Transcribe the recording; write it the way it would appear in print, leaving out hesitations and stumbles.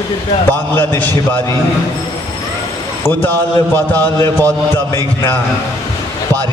বাংলাদেশে বাড়ি, উতাল পাতাল পদ্মা মেঘনা।